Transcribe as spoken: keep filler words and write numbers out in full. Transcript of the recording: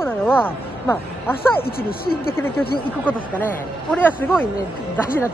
なのは、まあ、朝一に進撃の巨人行くことですかね。これはすごいね、大事な。